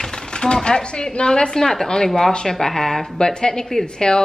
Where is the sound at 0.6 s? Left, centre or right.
Left.